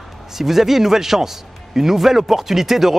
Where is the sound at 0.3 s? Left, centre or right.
Centre.